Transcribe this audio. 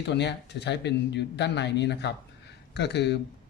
ตัวเนี้ยจะใช้เป็นอยู่ด้านในนี้นะครับ ก็คือ